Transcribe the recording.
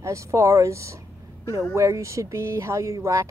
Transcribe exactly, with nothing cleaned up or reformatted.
as far as, you know, where you should be, how you rack.